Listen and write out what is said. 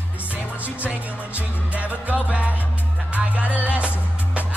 They say once you take it with you, you never go back. Now I got a lesson.